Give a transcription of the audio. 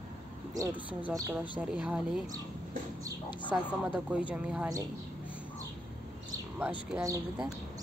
Görürsünüz arkadaşlar ihaleyi. Sayfama da koyacağım ihaleyi. Başka yerlerde de.